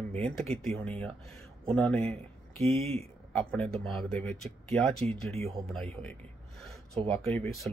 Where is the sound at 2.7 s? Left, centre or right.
Right.